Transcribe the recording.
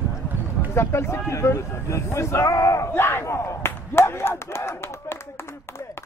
Ils appellent ce qu'ils veulent. Bien joué ça. Bien, bien, bien. Ils appellent ce qui lui plaît.